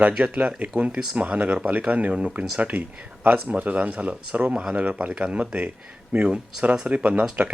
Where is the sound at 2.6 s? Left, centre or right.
Right.